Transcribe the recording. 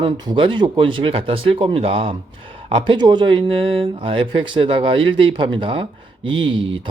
두 가지 조건식을 갖다 쓸 겁니다. 앞에 주어져 있는 fx에다가 1 대입합니다. 2.